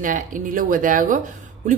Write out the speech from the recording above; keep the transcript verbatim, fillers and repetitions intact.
Inila wadaago.